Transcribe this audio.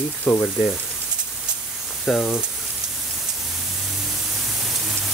Leaks over there. So.